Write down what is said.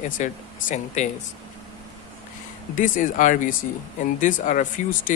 Acid synthase. This is RBC, and these are a few steps.